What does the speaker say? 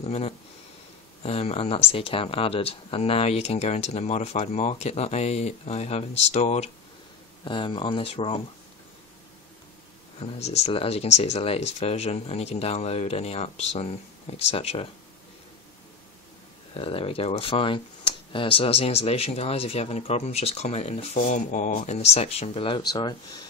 The minute, and that's the account added. And now you can go into the modified market that I have installed on this ROM, and as you can see, it's the latest version, and you can download any apps and etc. There we go, we're fine. So that's the installation, guys. If you have any problems, just comment in the form or in the section below, sorry.